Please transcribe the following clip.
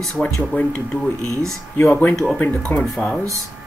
What you're going to do is you are going to open the common files.